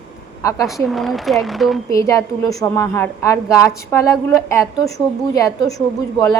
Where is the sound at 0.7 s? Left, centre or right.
Centre.